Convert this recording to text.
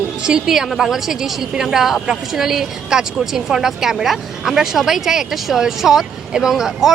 শিল্পী, আমরা বাংলাদেশের যে শিল্পীর আমরা প্রফেশনালি কাজ করছি in front of camera, আমরা সবাই চাই একটা সৎ এবং।